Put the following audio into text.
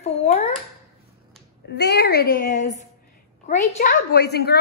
4. There it is. Great job, boys and girls.